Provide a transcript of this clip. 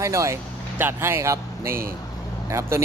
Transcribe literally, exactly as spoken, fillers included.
ให้หน่อยจัดให้ครับนี่ นะครับตัว